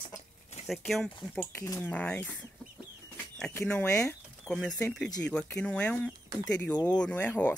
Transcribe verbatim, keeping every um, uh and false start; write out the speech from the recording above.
Isso aqui é um, um pouquinho mais. Aqui não é, como eu sempre digo, aqui não é um interior, não é roça.